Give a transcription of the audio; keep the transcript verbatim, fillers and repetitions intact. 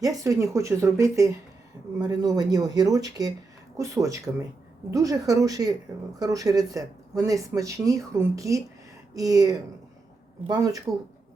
Я сьогодні хочу зробити мариновані огірочки кусочками. Дуже хороший, хороший рецепт. Вони смачні, хрумкі і баночку.